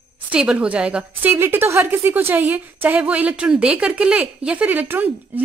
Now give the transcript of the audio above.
Stable हो जाएगा। Stability तो हर किसी को चाहिए, चाहे वो इलेक्ट्रॉन दे करके ले या फिर इलेक्ट्रॉन।